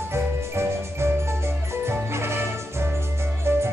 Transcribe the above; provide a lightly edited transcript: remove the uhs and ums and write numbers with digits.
(no speech)